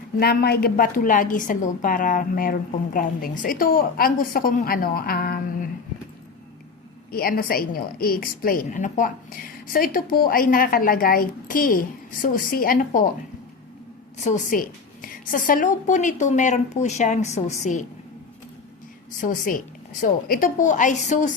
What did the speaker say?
Na may bato lagi sa loob para meron pong grounding. So ito ang gusto kong i-ano sa inyo, i-explain. Ano po? So ito po ay nakakalagay key, susi, ano po? Susi. So sa loob po nito meron po siyang susi. Susi. So ito po ay susi.